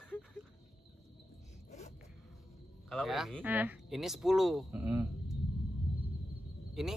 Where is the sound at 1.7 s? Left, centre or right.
Left.